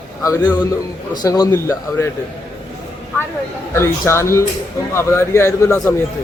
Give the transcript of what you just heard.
അവര് ഒന്നും പ്രശ്നങ്ങളൊന്നുമില്ല അവരായിട്ട്. അല്ല, ഈ ചാനൽ ഇപ്പം അവതാരികയായിരുന്നല്ലോ ആ സമയത്ത്.